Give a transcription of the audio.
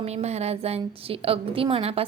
स्वामी महाराजांची अगदी मनापासून.